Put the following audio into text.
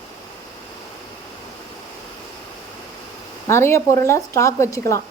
நிறைய பொருளை ஸ்டாக் வச்சுக்கலாம்.